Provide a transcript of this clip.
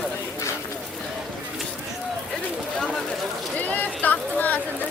Üf, tahtın.